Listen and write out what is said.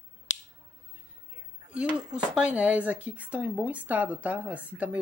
E os painéis aqui que estão em bom estado, tá? Assim tá meio